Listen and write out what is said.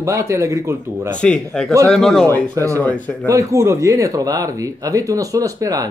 Rubate all'agricoltura. Sì, ecco, saremo noi, sì. Qualcuno viene a trovarvi? Avete una sola speranza.